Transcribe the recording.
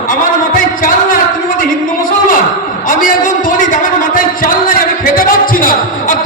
আমার মাথায় চাল নাই, তুমি বলছো হিন্দু মুসলমান? আমি একজন দলিত, আমার মাথায় চাল নাই, আমি খেতে পাচ্ছি না, আর।